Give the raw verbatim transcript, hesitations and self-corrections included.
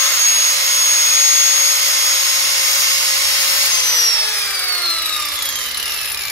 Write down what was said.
(no speech)